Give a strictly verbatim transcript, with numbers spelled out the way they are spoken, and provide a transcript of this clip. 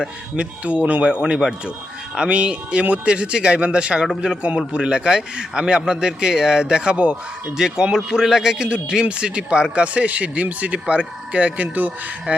মৃত্যু অনুবা- অনিবার্য। আমি এই মুহূর্তে এসেছি গাইবান্ধা সাঘাটা উপজেলা কমলপুর এলাকায়। আমি আপনাদেরকে আহ, দেখাবো যে কমলপুর এলাকায় কিন্তু dream city park আছে। সেই dream city park কিন্তু।